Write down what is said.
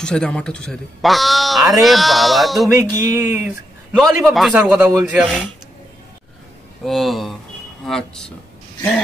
চুষাই দে, আমারটা চুষাই দে। আরে বাবা, তুমি কি ললিপপ চুষার কথা বলছি আমি? ও আচ্ছা।